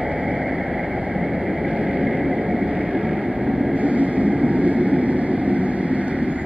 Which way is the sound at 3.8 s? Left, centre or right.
Right.